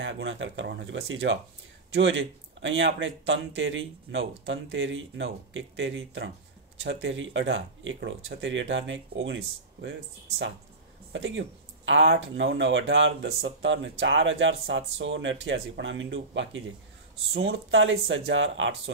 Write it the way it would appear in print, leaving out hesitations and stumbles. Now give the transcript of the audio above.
આ ગુણાકાર કરવાનો છે, બસ એ જવાબ. જુઓ છે, અહીંયા આપણે 3 તેરી 9, 3 તેરી 9, 1 તેરી 3, 6 તેરી 18, એકડો, 6 તેરી 18 ને 1 19, 7, પતી ગયું. 8 9 9 18, 10 17 ને 4788, પણ આ મીંડું બાકી છે, 47,800.